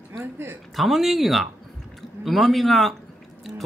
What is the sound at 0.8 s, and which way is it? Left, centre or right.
Speech, centre.